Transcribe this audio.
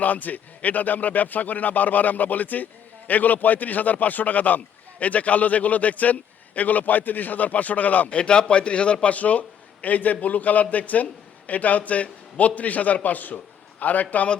আনছি, এটাতে আমরা ব্যবসা করি না, বারবার আমরা বলেছি। এগুলো 35,500 টাকা দাম। এই যে কালো যেগুলো দেখছেন এগুলো 35,500 টাকা দাম। এটা 35,500। এই যে ব্লু কালার দেখছেন এটা হচ্ছে 32,500। আর একটা আমাদের।